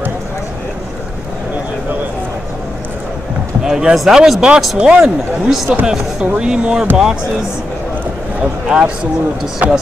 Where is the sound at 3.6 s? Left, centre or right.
Centre.